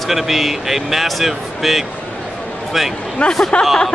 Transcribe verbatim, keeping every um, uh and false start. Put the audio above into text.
It's gonna be a massive, big thing. Um,